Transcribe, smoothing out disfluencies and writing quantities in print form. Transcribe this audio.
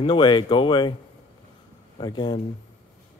In the way, go away. Again.